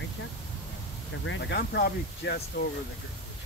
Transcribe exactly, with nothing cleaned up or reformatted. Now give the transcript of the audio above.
Right, Chuck? The red. Like I'm probably just over the.